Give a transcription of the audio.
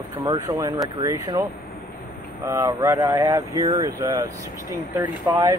Commercial and recreational. Right I have here is a 1635.